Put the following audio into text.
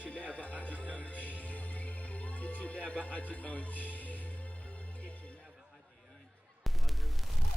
Te leva adiante, que te leva adiante, que te leva adiante. Valeu.